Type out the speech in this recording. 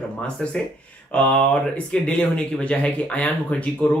ब्रह्मास्त्र से। और इसके डिले होने की वजह है कि अयान मुखर्जी को।